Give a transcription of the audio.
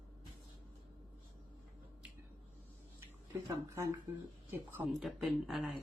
ที่สำคัญคือเจ็บของจะเป็นอะไร